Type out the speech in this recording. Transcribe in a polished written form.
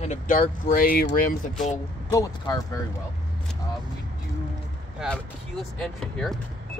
Kind of dark gray rims that go with the car very well. We do have keyless entry here. So